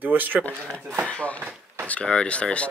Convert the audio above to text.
Do a strip. This guy already started.